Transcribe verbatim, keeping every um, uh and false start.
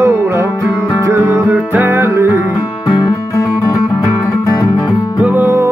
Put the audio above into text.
Hold on to each other tightly. Come on.